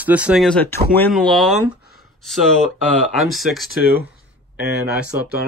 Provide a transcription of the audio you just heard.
This thing is a twin long, so I'm 6'2", and I slept on